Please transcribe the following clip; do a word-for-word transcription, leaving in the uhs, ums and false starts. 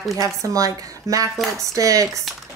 We have some like MAC lipsticks.